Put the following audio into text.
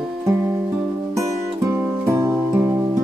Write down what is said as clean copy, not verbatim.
(no speech)